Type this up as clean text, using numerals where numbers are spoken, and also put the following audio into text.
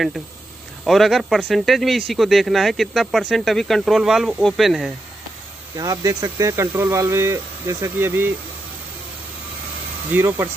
और अगर परसेंटेज में इसी को देखना है कितना परसेंट अभी control valve open है, यहाँ आप देख सकते हैं कंट्रोल वाल्व जैसा कि अभी 0%